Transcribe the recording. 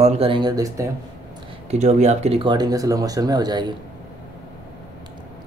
On करेंगे, देखते हैं कि जो भी आपकी रिकॉर्डिंग है स्लो मोशन में हो जाएगी।